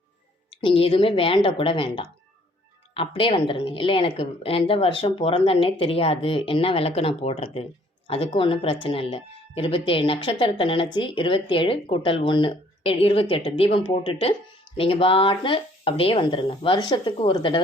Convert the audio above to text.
நீங்கள் எதுவுமே வேண்ட கூட வேண்டாம், அப்படியே வந்துடுங்க. இல்லை எனக்கு எந்த வருஷம் பிறந்தன்னே தெரியாது, என்ன விளக்கு நான் போடுறது, அதுக்கும் ஒன்றும் பிரச்சனை இல்லை. 27 நட்சத்திரத்தை நினச்சி 27 கூட்டல் 1 28 தீபம் போட்டுட்டு நீங்கள் பாட்டுன்னு அப்படியே வந்துடுங்க. வருஷத்துக்கு ஒரு தடவை.